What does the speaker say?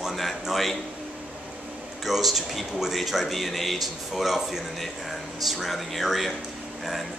On that night goes to people with HIV and AIDS in Philadelphia and the surrounding area, and